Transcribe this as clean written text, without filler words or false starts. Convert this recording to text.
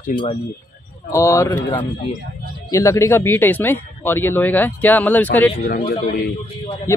Steel वाली है। और 500 ग्राम की है। ये लकड़ी का बीट है इसमें और ये लोहे का है। क्या मतलब इसका रेट? 500 ग्राम की थोड़ी। ये।